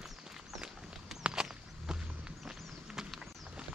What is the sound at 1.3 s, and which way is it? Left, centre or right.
Walk, centre.